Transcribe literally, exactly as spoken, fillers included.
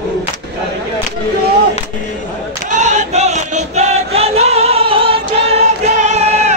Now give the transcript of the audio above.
कर गई।